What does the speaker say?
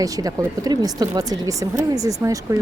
Речі деколи потрібні, 128 гривень зі знижкою.